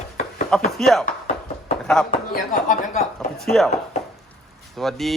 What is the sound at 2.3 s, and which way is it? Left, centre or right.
Speech, left.